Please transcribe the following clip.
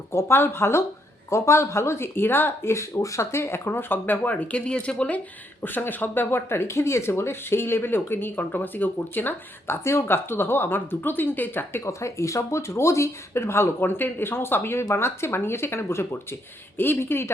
কপাল ভালো, কপাল ভালো যে এরা ওর সাথে এখনও সদ্ব্যবহার রেখে দিয়েছে বলে, ওর সঙ্গে সদ্ব্যবহারটা রেখে দিয়েছে বলে সেই লেভেলে ওকে নিয়ে কন্ট্রোভার্সি কেউ করছে না। তাতে ওর গাত্রদাহ। আমার দুটো তিনটে চারটে কথায় এইসব বোঝ রোজই বেশ ভালো কন্টেন্ট এ সমস্ত আবিজাবি বানাচ্ছে, বানিয়ে এসে এখানে বসে পড়ছে। এই ভিখিরিটা।